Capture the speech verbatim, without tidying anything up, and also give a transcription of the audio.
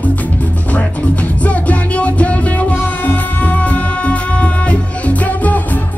Fret. So can you tell me why? Them no.